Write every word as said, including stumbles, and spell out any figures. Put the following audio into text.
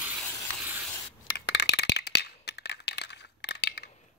(no speech)